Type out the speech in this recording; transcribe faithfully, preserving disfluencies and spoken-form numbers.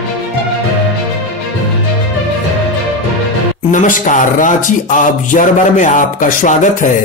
नमस्कार, रांची ऑब्जर्वर में आपका स्वागत है।